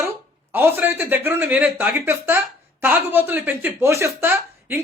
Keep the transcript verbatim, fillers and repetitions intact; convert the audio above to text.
అవసరమైతే దగ్గరుండి నేనే తాగిపిస్తా, తాగుబోతుల్ని పెంచి పోషిస్తా.